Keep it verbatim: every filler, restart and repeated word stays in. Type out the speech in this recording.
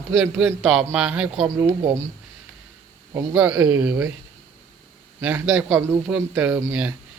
เพื่อนเพื่อนตอบมาให้ความรู้ผม ผมก็เออเว้ย นะได้ความรู้เพิ่มเติมไง